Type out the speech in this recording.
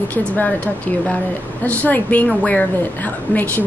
The kids about it, talk to you about it. I just feel like being aware of it makes you